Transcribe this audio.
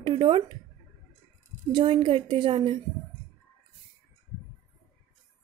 To dot join करते जाना है।